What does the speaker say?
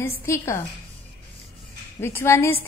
Is thicker? Which one is